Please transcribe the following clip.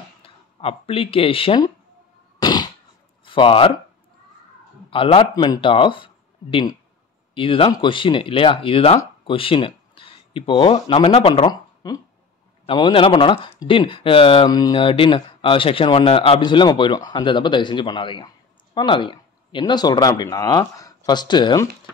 Application for allotment of TIN, இதுதான் question இல்லையா? இதுதான் கொஷின். இப்போது நம்ம என்ன பண்ணுறோம்? நம்ம வந்து என்ன பண்ணோம்னா டின் செக்ஷன் 1 அப்படின்னு சொல்லி நம்ம போயிடுவோம். அந்த தப்பை தயவு செஞ்சு பண்ணாதீங்க, பண்ணாதீங்க. என்ன சொல்கிறேன் அப்படின்னா, ஃபஸ்ட்டு